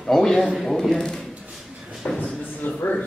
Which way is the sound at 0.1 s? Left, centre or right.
Centre.